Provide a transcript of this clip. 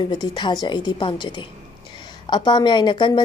ꯑꯣꯏꯕꯗꯤ ꯊꯥꯖ ꯑꯩꯗꯤ ꯄꯥꯝꯖꯗꯦ꯫ ꯑꯄꯥꯝ ꯌꯥꯏꯅ ꯀꯟꯕ꯫